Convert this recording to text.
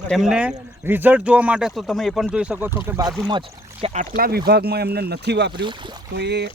એમને રિઝલ્ટ જોવા માટે તો તમે એ પણ જોઈ શકો છો કે બાજુમાં જ કે આટલા વિભાગમાં એમને નથી વાપર્યું, તો એ.